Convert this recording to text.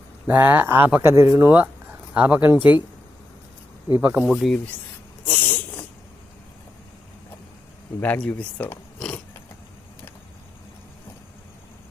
ఆ పక్క తిరుగు నువ్వు, ఆ పక్క నుంచి చెయ్యి, ఈ పక్క ముడ్డు చూపిస్తా, బ్యాగ్ చూపిస్తావు.